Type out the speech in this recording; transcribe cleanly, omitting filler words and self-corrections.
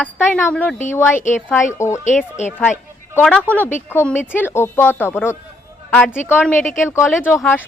রাস্তায় নামল ডিওয়াইএফআই ও এসএফআই। করা হলো বিক্ষোভ মিছিল ও পথ অবরোধ। আরজিকর মেডিকেল কলেজ ও।